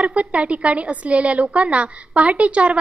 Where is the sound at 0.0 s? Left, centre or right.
Right.